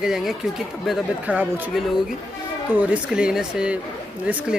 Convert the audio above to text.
जाएंगे, क्योंकि तबीयत ख़राब हो चुकी है लोगों की, तो रिस्क लेना